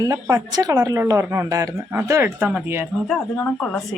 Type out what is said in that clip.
നല്ല പച്ച കളറിലുള്ള ഒരെണ്ണം ഉണ്ടായിരുന്നു, അത് എടുത്താൽ മതിയായിരുന്നു. ഇത് അത് കണക്കുള്ള.